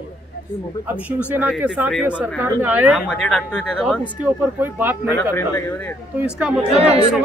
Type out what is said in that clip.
अब शिवसेना के साथ ये सरकार में आए तो अब उसके ऊपर कोई बात नहीं करता, तो इसका मतलब है उस समय।